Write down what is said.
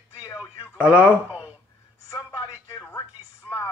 Hello? Somebody get Rickey Smiley.